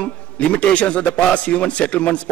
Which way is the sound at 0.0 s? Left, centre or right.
Left.